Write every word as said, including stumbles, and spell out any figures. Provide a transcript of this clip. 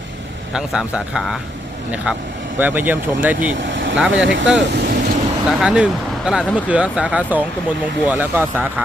ทั้ง สาม สาขานะครับแวะมาเยี่ยมชมได้ที่ร้านปัญญาแทรกเตอร์ สาขา หนึ่ง ตลาดธรรมเขือ สาขา สองตำบลวังบัว แล้วก็สาขา